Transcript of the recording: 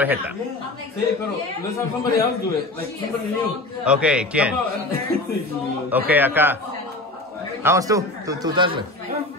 Tarjeta. Sí, pero let's have somebody else do it. Like somebody new. Ok, ¿quién? Ok, acá. Vamos tú, tú dale.